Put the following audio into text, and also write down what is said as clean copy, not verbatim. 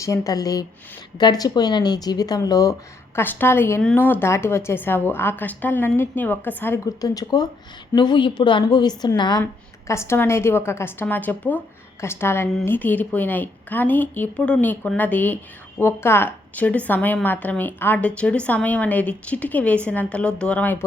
విషయం తల్లి, గడిచిపోయిన నీ జీవితంలో కష్టాలు ఎన్నో దాటి వచ్చేసావు. ఆ కష్టాలన్నింటినీ ఒక్కసారి గుర్తుంచుకో. నువ్వు ఇప్పుడు అనుభవిస్తున్న కష్టం అనేది ఒక కష్టమా చెప్పు? కష్టాలన్నీ తీరిపోయినాయి. కానీ ఇప్పుడు నీకున్నది ఒక్క చెడు సమయం మాత్రమే. ఆ చెడు సమయం అనేది చిటిక వేసినంతలో దూరం అయిపోతుంది.